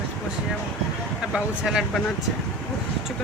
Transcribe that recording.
বসে যাবো। আর বাবু স্যালাড বানাচ্ছে। উফ, চোখের।